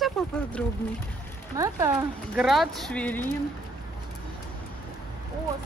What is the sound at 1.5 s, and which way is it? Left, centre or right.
Speech, centre.